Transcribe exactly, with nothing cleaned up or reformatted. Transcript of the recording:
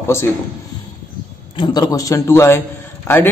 वापस येतो. नंतर क्वेश्चन टू आहे.